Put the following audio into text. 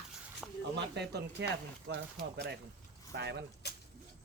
เอามัดในต้นแค่พุ่นก็ครอบก็ได้พุ่นปลายมัน